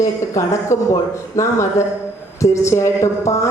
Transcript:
കടക്കുമ്പോൾ നാം അത് തീർച്ചയായിട്ടും.